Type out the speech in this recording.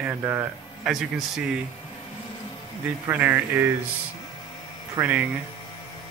And as you can see, the printer is printing.